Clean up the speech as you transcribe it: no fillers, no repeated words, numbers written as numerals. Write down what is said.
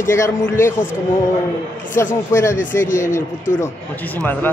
Llegar muy lejos, como quizás un fuera de serie en el futuro. Muchísimas gracias.